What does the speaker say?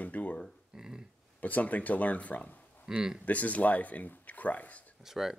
Endure, but something to learn from. This is life in Christ. That's right.